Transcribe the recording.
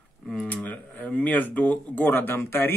Между городом Торез.